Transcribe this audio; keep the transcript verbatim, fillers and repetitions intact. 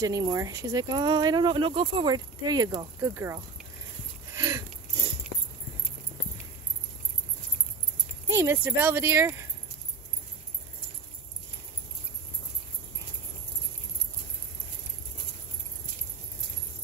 Anymore. She's like, oh, I don't know. No, go forward. There you go. Good girl. Hey, Mister Belvedere.